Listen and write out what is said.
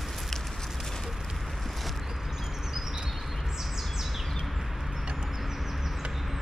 (no speech)